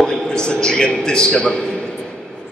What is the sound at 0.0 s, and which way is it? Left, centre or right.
A man's voice, centre.